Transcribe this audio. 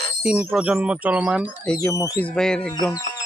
তিন প্রজন্ম চলমান। এই যে মফিজ ভাইয়ের একজন।